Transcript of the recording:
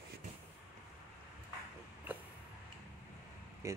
Oke.